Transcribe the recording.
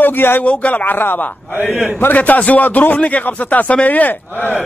Og yahay waa u galab carraabaa. Marka taasi waa duruuf ninkay qabsataa sameeyee.